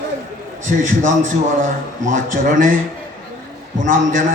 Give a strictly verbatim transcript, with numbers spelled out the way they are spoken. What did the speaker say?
সেই সুধাংশুবালা মার চরণে প্রণাম জানাই।